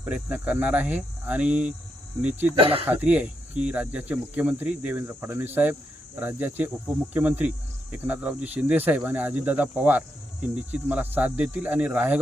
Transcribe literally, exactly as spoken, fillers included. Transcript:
प्रयत्न करणार आहे. आणि निश्चित मला खात्री आहे की राज्याचे मुख्यमंत्री देवेंद्र फडणवीस साहेब, राज्याचे उपमुख्यमंत्री एकनाथरावजी शिंदेसाहेब आणि अजितदादा पवार हे निश्चित मला साथ देतील आणि रायगाव.